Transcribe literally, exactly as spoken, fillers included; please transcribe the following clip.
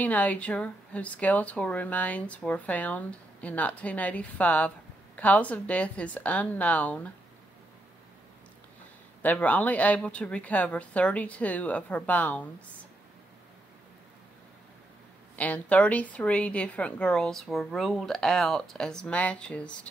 Teenager whose skeletal remains were found in nineteen eighty-five. Cause of death is unknown. They were only able to recover thirty-two of her bones, and thirty-three different girls were ruled out as matches.